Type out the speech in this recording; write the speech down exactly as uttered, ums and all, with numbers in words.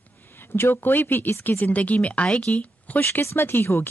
जो कोई भी इसकी जिंदगी में आएगी, खुशकिस्मत ही होगी।